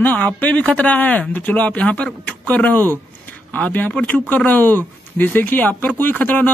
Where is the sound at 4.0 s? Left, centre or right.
Left.